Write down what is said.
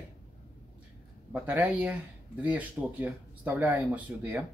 Батареї дві штуки вставляємо сюди.